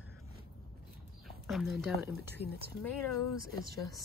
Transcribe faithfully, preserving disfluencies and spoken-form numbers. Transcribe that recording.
And then down in between the tomatoes is just